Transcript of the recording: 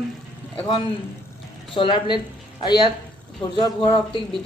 এখন solar plate আৰু ইয়াত সূৰ্যৰ পোহৰ শক্তিক।